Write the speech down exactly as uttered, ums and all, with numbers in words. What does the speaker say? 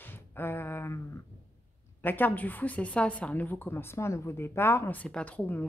Euh, la carte du fou, c'est ça, c'est un nouveau commencement, un nouveau départ. On ne sait pas trop où on